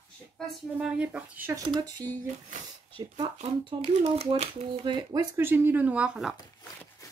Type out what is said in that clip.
Je sais pas si mon mari est parti chercher notre fille. J'ai pas entendu la voiture. Où est-ce que j'ai mis le noir là?